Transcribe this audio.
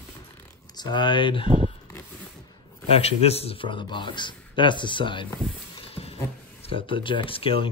Side. Actually, this is the front of the box. That's the side. It's got the Jack Skellington.